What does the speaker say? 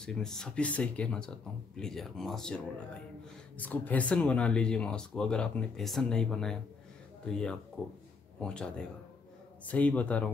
से मैं सभी सही कहना चाहता हूँ, प्लीज़ यार मास्क ज़रूर लगाइए, इसको फैशन बना लीजिए मास्क को। अगर आपने फैशन नहीं बनाया तो ये आपको पहुँचा देगा, सही बता रहा हूँ।